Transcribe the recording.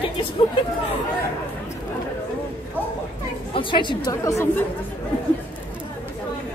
I'll try to duck or something.